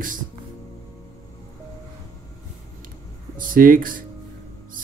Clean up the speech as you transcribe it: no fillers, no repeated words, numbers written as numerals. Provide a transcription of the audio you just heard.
6.